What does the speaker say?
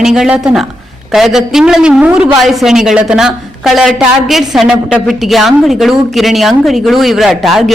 ಸರಣಿಗಳ್ಳತನ. ಕಳೆದ ತಿಂಗಳಲ್ಲಿ 3 ಬಾರಿ ಸರಣಿಗಳ್ಳತನ. ಕಳ್ಳರ ಟಾರ್ಗೆಟ್ ಸಣ್ಣ ಪುಟ್ಟ ಪೆಟ್ಟಿಗೆ ಅಂಗಡಿಗಳು, ಕಿರಣಿ ಅಂಗಡಿಗಳು ಇವರ ಟಾರ್ಗೆಟ್.